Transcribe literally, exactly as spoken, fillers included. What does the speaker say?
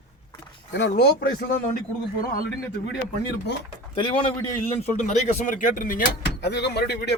ஏன்னா லோ ப்ரைஸில் தான் இந்த வண்டி கொடுக்க போகிறோம். ஆல்ரெடி நேற்று வீடியோ பண்ணியிருப்போம். தெளிவான வீடியோ இல்லைன்னு சொல்லிட்டு நிறைய கஸ்டமர் கேட்டிருந்தீங்க. அதுக்காக மறுபடியும் வீடியோ.